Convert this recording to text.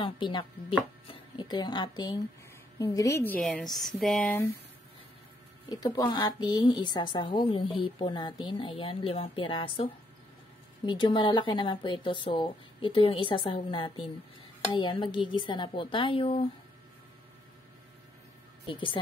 Ang pinakbit. Ito yung ating ingredients. Then, ito po ang ating isasahog, yung hipon natin. Ayan, 5 piraso. Medyo malalaki naman po ito. So, ito yung isasahog natin. Ayan, magigisa na po tayo. Gigisa.